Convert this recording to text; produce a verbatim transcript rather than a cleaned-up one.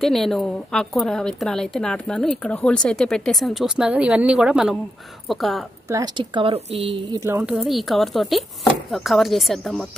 నేను ఆకుకూర విత్తనాలు అయితే నాటుతున్నాను. ఇక్కడ హోల్స్ అయితే పెట్టేసాను, చూస్తున్నారు కదా. ఇవన్నీ కూడా మనం ఒక ప్లాస్టిక్ కవర్ ఈ ఇట్లా ఉంటుంది కదా, ఈ కవర్ తోటి కవర్ చేసేద్దాం మొత్తం.